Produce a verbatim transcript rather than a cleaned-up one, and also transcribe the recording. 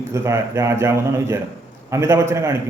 രാജാവെന്നാണ് വിചാരം. അമിതാഭ് ബച്ചനെ കാണിക്കും.